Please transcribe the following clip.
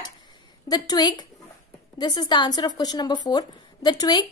The twig, this is the answer of question number 4. The twig.